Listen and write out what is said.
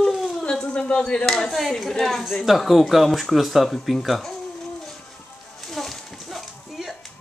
Na to jsem byla zvědavá, jestli se jí bude líbit. Takovou kámošku dostala Pipinka. No, je.